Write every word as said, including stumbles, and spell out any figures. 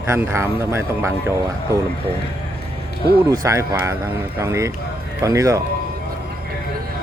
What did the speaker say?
ท่านถามทำไมต้องบังจออะตู้ลำโพง อู้ดูซ้ายขวาทางทางนี้ฝั่งนี้ก็